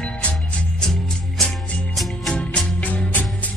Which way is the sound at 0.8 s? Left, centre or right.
Centre.